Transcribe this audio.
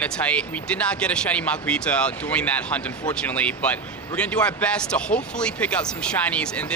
Magnetite. We did not get a shiny Makuhita during that hunt, unfortunately, but we're gonna do our best to hopefully pick up some shinies in